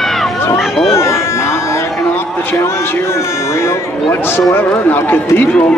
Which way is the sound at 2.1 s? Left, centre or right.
Left.